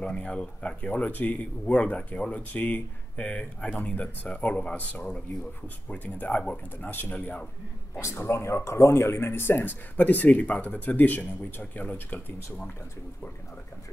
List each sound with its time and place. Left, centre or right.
0.0 s speech: centre
7.2 s a man's voice: centre
8.0 s speech: left